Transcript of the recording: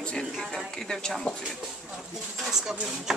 კიდევ ჩამოწიეთ.